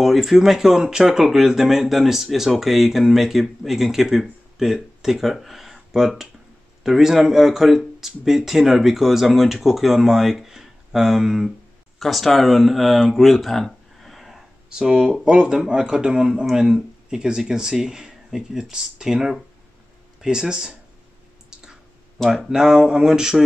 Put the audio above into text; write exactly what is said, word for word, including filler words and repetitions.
Or if you make it on charcoal grill, then, then it's, it's okay. You can make it, you can keep it a bit thicker. But the reason I'm uh, cut it a bit thinner because I'm going to cook it on my um, cast iron uh, grill pan. So all of them I cut them on, I mean, because you can see it's thinner pieces. Right now I'm going to show you.